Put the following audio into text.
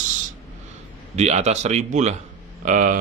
Di atas 1000 lah.